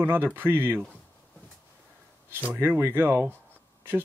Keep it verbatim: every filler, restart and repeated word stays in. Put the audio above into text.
Another preview. So here we go. Just